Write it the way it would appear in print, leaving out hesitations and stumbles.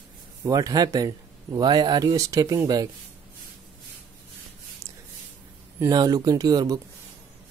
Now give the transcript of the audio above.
What happened? Why are you stepping back? Now look into your book.